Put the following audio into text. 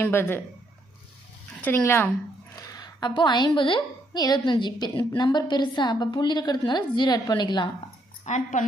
50. சரிங்களா? அப்போது 50 75 நம்பர் பெருசாக, அப்போ புள்ளி இருக்கிறதுனால 0 ஆட் பண்ணிக்கலாம். ஆட் பண்ண.